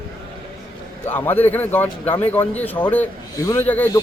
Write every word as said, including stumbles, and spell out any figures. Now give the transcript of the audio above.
তো আমাদের এখানে গ্রামে গঞ্জে শহরে বিভিন্ন জায়গায়।